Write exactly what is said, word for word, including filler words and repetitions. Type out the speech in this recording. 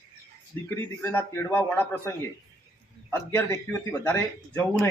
દીકરી દીકરીના તેડવા વોણા પ્રસંગે અગિયાર વ્યક્તિઓથી વધારે જવું નહીં.